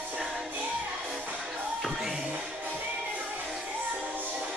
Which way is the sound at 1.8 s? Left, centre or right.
Centre.